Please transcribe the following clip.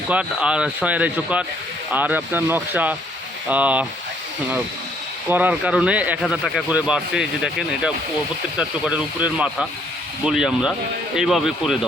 চোকাট আর 6.5 চোকাট আর আপনার নকশা করার কারণে 1000 টাকা করে বাড়ছে। এই যে দেখেন, এটা প্রত্যেকটা চোকাটের উপরের মাথা বলি আমরা, এইভাবে করে দেওয়া।